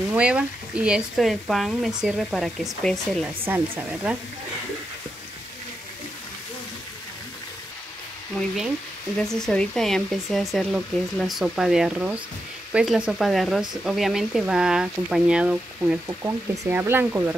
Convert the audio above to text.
Nueva, y esto, el pan me sirve para que espese la salsa, ¿verdad? Muy bien, entonces ahorita ya empecé a hacer lo que es la sopa de arroz. Pues la sopa de arroz obviamente va acompañado con el jocón que sea blanco, ¿verdad?